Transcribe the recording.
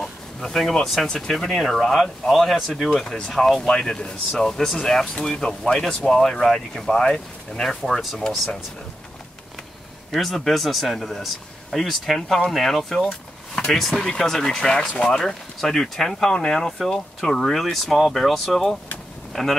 The thing about sensitivity in a rod, all it has to do with is how light it is. So this is absolutely the lightest walleye rod you can buy, and therefore it's the most sensitive. Here's the business end of this. I use 10-pound nanofill, basically because it retracts water. So I do 10-pound nanofill to a really small barrel swivel, and then